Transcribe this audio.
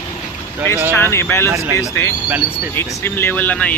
Taste छान आहे, balance taste आहे. Balance taste. Extreme लेवलला नाही.